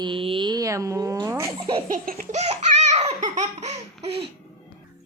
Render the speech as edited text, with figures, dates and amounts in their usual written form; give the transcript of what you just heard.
Ammu.